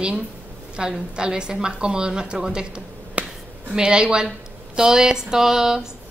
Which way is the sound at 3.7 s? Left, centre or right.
Centre.